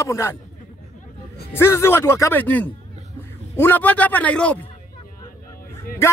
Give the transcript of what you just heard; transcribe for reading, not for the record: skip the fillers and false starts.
Hapo ndani. Sisi si watu wa cabbage nyinyi. Unapata hapa Nairobi.